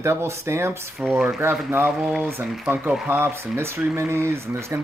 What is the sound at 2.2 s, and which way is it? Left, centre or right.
Speech, right.